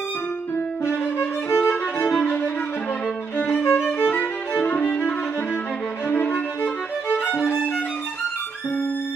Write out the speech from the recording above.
(no speech)